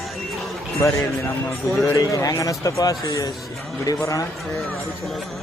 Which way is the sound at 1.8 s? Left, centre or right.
Left.